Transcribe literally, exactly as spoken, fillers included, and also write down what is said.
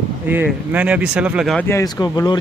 ये मैंने अभी सेल्फ लगा दिया इसको, ब्लोअर।